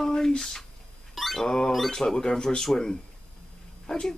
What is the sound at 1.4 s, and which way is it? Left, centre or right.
Speech, left.